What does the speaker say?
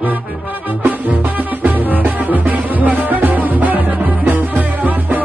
Michoacán, siempre grabando.